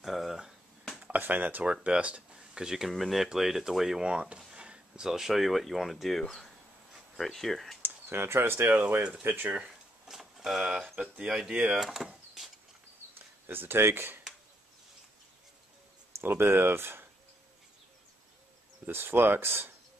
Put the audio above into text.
I find that to work best because you can manipulate it the way you want. So I'll show you what you want to do right here. So I'm going to try to stay out of the way of the picture, but the idea is to take a little bit of this flux.